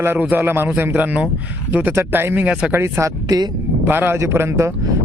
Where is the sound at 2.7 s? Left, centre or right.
Right.